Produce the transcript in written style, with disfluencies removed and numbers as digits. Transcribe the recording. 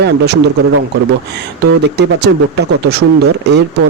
আমরা সুন্দর করে রং করব। তো দেখতেই পাচ্ছেন বোর্ডটা কত সুন্দর। এরপর।